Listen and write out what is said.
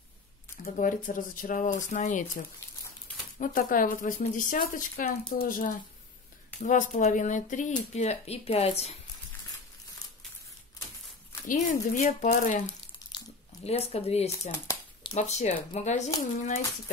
Как говорится, разочаровалась на этих. Вот такая вот восьмидесяточка тоже. 2,5, 3 и 5. И две пары леска 200. Вообще в магазине не найти.